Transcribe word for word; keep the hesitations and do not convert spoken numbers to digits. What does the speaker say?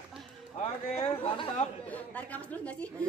Oke, mantap. Tarik nafas dulu nggak sih?